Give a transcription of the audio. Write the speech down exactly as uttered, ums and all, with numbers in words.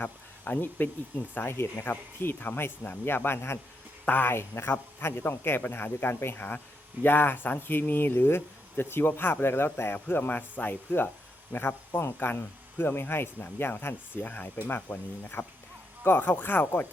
ครับ อันนี้เป็นอีกหนึ่งสาเหตุนะครับที่ทำให้สนามหญ้าบ้านท่านตายนะครับ ท่านจะต้องแก้ปัญหาโดยการไปหายาสารเคมีหรือจะชีวภาพอะไรก็แล้วแต่เพื่อมาใส่เพื่อนะครับป้องกันเพื่อไม่ให้สนามหญ้าของท่านเสียหายไปมากกว่านี้นะครับ ก็คร่าวๆก็